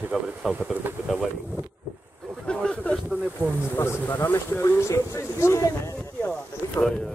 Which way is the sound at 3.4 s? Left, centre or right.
Left.